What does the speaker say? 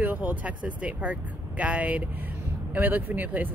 The whole Texas State Park guide, and we look for new places.